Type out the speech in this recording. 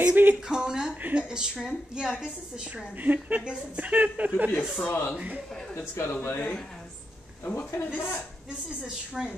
Maybe? Kona, a shrimp. Yeah, I guess it's a shrimp. I guess it's. Could be a prawn that's got a leg. And what kind of hat? This is a shrimp.